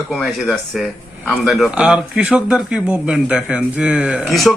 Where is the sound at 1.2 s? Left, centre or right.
Centre.